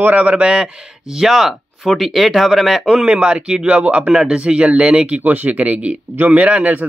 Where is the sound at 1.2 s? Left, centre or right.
Centre.